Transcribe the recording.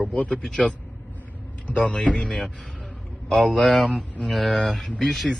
Роботу під час даної війни. Але більшість.